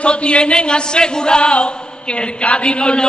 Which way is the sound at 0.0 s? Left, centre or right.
Left.